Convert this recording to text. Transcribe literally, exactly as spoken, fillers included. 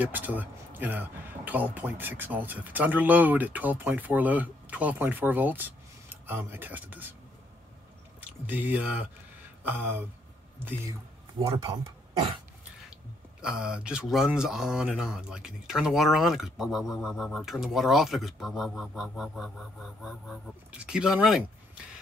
Dips to, you know, twelve point six volts. If it's under load at twelve point four low, twelve point four volts, um, I tested this. The, uh, uh, the water pump uh, just runs on and on. Like, you turn the water on, it goes brr, brr, brr, brr, brr, brr. Turn the water off, and it goes brr, brr, brr, brr, brr, brr, brr, brr, brr, brr. Just keeps on running.